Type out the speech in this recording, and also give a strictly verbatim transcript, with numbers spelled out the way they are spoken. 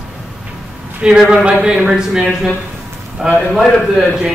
Good evening, everyone. Mike Main, Emergency Management. Uh, in light of the January